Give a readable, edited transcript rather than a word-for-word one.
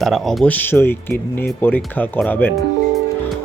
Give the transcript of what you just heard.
তারা অবশ্যই কিডনি পরীক্ষা করাবেন।